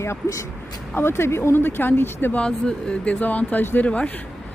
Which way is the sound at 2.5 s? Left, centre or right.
Centre.